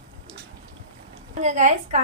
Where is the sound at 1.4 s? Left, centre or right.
Right.